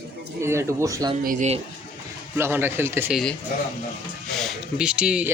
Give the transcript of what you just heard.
এই যে একটু বসলাম, এই যে পোলাপানরা খেলতেছে, এই যে বৃষ্টি।